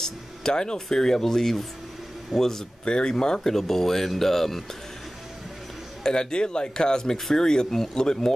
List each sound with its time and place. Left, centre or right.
0.0 s speech: centre
2.8 s speech: left; by 4.6 s centre
6.0 s speech: left